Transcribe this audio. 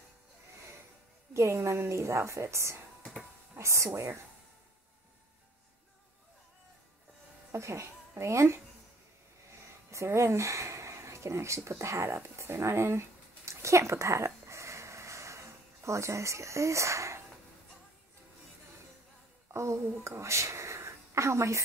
Getting them in these outfits. I swear. Okay, are they in? If they're in, I can actually put the hat up. If they're not in, I can't put the hat up. Apologize, guys. Oh gosh. Ow, my